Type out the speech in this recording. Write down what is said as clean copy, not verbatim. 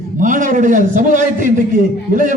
மாணவருடைய சமுதாயத்தை இன்றைக்கு இளைய.